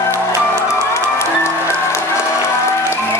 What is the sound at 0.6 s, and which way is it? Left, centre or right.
Music, left.